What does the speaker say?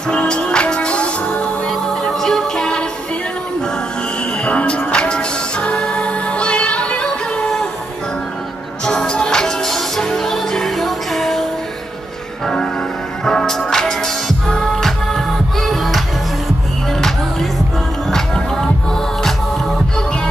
You gotta feel me. When I'm your girl, just wanna be your girl. Wonder if you even notice me. You got.